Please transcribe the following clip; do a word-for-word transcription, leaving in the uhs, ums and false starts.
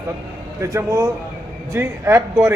त्याच्यामुळं जी ॲपद्वारे.